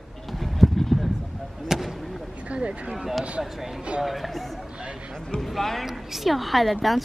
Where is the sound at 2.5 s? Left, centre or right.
Right.